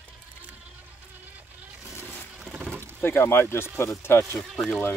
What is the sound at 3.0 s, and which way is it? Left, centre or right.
Speech, left.